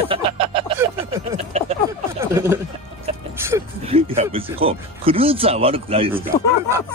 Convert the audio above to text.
いや、別にこう、フルーツは悪くないですか。